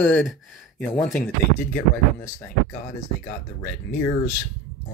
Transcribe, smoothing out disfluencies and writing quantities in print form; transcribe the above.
You know, one thing that they did get right on this, thank God, is they got the red mirrors.